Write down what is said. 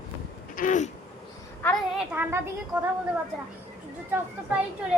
আরে হ্যাঁ, ঠান্ডা দিকে কথা বলতে পারছে না, সূর্য তো প্রায় চলে।